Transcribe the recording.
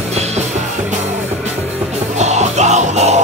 O galvoje.